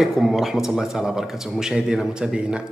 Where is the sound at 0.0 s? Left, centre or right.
Centre.